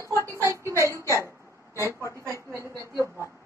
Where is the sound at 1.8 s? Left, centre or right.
Left.